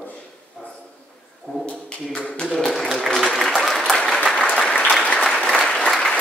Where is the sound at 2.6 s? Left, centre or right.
Centre.